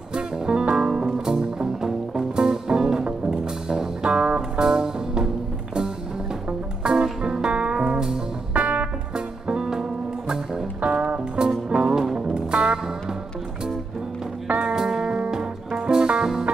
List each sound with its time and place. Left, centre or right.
0.1 s music: right
6.8 s music: right
8.5 s music: right
10.8 s music: right
14.6 s music: centre